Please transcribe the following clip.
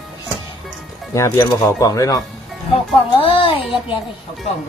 ยาเปลี่ยนบ่เขากล่องเลยเนาะ เข้ากล่องเลยอย่าเปลี่ยนเลย เขากล่อง